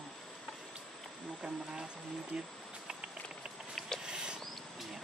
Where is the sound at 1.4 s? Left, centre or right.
Right.